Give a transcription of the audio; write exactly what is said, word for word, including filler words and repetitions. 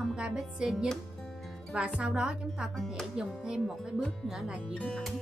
Không gây vết xê dính. Và sau đó chúng ta có thể dùng thêm một cái bước nữa là dưỡng ẩm.